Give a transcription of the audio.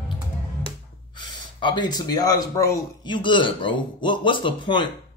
I mean, to be honest, bro, you good, bro. What's the point?